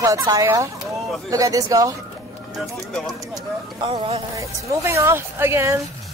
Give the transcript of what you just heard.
Attire. Look at this girl. Alright, moving off again.